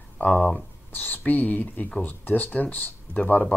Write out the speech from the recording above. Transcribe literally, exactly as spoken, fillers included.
Um, speed equals distance divided by